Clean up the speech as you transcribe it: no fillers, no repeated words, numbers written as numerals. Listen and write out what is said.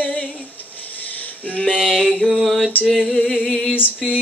May your days be.